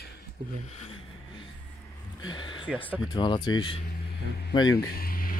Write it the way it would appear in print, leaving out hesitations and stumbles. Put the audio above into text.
Igen. Sziasztok! Itt van Laci is. Megyünk.